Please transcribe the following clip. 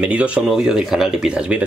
Bienvenidos a un nuevo vídeo del canal de Piezas. Bien,